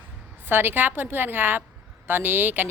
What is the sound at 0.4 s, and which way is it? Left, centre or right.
Speech, right.